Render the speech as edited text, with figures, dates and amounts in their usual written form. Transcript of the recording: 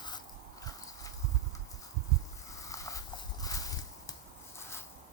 (no speech)